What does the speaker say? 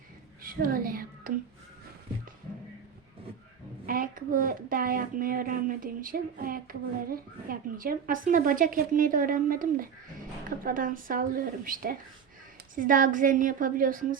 Şöyle yaptım. Ayakkabı daha yapmayı öğrenmediğim için ayakkabıları yapmayacağım. Aslında bacak yapmayı da öğrenmedim de kafadan sallıyorum işte. Siz daha güzelini yapabiliyorsunuz.